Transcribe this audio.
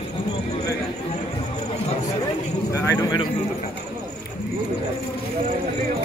Aidung, aidung.